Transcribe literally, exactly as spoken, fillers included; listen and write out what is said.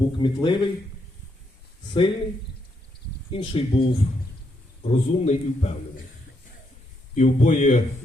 Був кмітливий, сильний, інший був розумний і впевнений. І обоє.